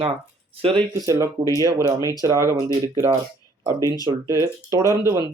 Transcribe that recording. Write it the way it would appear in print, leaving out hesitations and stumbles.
சிறைக்கு செல்லக்கூடிய ஒரு அமைச்சராக வந்து இருக்கிறார் அப்படின்னு சொல்லிட்டு தொடர்ந்து வந்து.